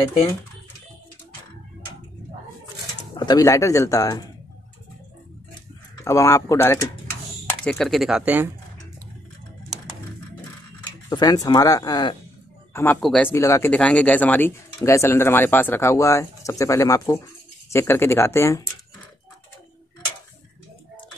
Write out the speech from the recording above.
लेते हैं और तभी लाइटर जलता है। अब हम आपको डायरेक्ट चेक करके दिखाते हैं। तो फ्रेंड्स हम आपको गैस भी लगा के दिखाएंगे। गैस सिलेंडर हमारे पास रखा हुआ है। सबसे पहले हम आपको चेक करके दिखाते हैं।